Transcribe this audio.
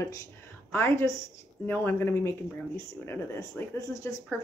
I just know I'm going to be making brownies soon out of this. Like, this is just perfect.